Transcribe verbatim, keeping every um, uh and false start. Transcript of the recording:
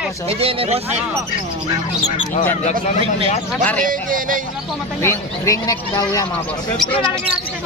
May D N A, boss? Ring, ring neck daw yan mga boss.